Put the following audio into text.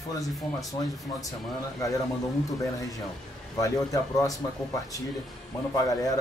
Foram as informações do final de semana, a galera mandou muito bem na região. Valeu, até a próxima, compartilha, manda pra galera.